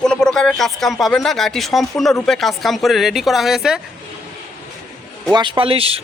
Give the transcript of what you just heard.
কোনো প্রকারের কাজকাম পাবেন না। গাড়িটি সম্পূর্ণরূপে কাজকাম করে রেডি করা হয়েছে। Wash polish.